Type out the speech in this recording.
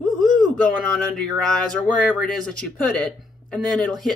woohoo going on under your eyes or wherever it is that you put it. And then it'll hit